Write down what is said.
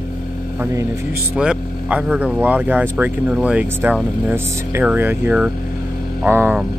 I mean, if you slip, I've heard of a lot of guys breaking their legs down in this area here.